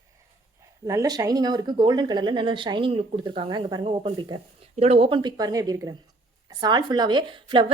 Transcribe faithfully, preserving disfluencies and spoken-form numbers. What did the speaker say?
நல்ல ஷைனிங்காகவும் இருக்குது. கோல்டன் கலரில் நல்ல ஷைனிங் லுக் கொடுத்துருக்காங்க. இங்கே பாருங்க, ஓப்பன் பிக்கு. இதோட ஓப்பன் பிக் பாருங்க எப்படி இருக்குது. சால் ஃபுல்லாகவே ஃப்ளவர்.